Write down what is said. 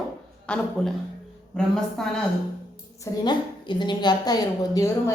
ಅನುಕೂಲ. ಬ್ರಹ್ಮಸ್ಥಾನ ಅದು, ಸರಿನಾ? ಇದು ನಿಮಗೆ ಅರ್ಥ ಆಗಿರ್ಬೋದು. ದೇವ್ರ.